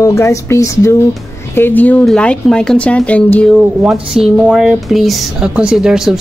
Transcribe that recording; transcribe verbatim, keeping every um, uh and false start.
Guys, please do, if you like my content and you want to see more, please uh, consider subscribing.